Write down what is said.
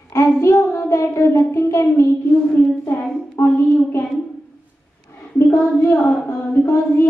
As we all know that nothing can make you feel sad, only you can. Because we